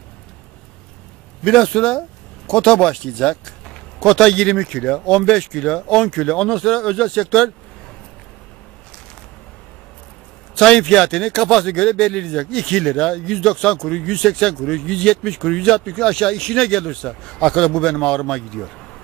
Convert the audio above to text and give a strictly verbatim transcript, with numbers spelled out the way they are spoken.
Biraz sonra kota başlayacak. Kota yirmi kilo, on beş kilo, on kilo. Ondan sonra özel sektör çayın fiyatını kafası göre belirleyecek. iki lira, yüz doksan kuruş, yüz seksen kuruş, yüz yetmiş kuruş, yüz altmış kuruş aşağı işine gelirse. Arkadaşlar bu benim ağrıma gidiyor.